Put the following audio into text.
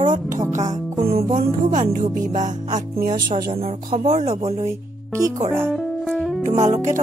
ঘৰত থকা কোনো বন্ধু বান্ধৱী বা আত্মীয় স্বজনৰ খবৰ ল'বলৈ কি কৰা? তোমালোকে?